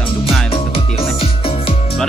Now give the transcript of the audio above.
Đúng này nó sẽ có tiếng này. Và